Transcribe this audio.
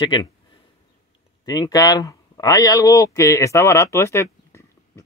Chequen. Tincar. Hay algo que está barato. Este.